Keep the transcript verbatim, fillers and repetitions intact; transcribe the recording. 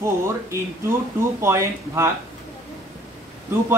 Four into two point ভাগ two.